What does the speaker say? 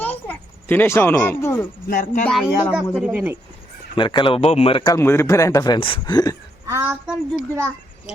తినేసినావు నువ్వు. మిరకాయలు ముదిరిపోయినాయి. మిరకాయలు, అబ్బో మిరకాయలు ముదిరిపోయినాయంట ఫ్రెండ్స్. ఆకలి దుద్దురా.